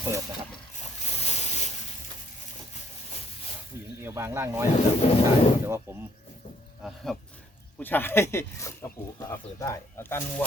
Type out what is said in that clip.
เปิดนะครับ ผู้หญิงเอวบางร่างน้อยอาจจะเปิดได้นะครับแต่ว่าผม ผู้ชาย ก็ผูเปิดได้การวัว